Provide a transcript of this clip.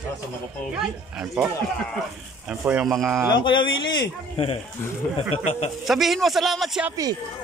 Ayan po. Ayan po yung mga... Hello, Kuya Willie! Sabihin mo salamat, Shopee.